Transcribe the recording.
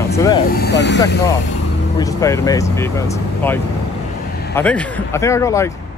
So there, like the second half, we just played amazing defense. Like, I think I got like